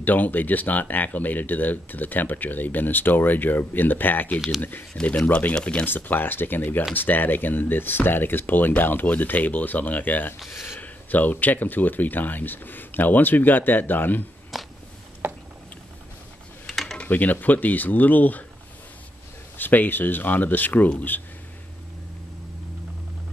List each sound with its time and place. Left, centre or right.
0.0 s speech: left
5.9 s speech: left
10.5 s speech: left
10.8 s speech: left
14.5 s a sound: centre
15.2 s a sound: right
16.6 s mechanisms: centre
17.0 s speech: left
19.6 s speech: left